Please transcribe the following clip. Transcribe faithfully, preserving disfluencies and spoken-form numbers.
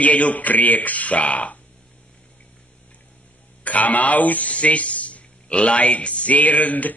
Eņģeļu priekšā. Kam ausis, lai dzird.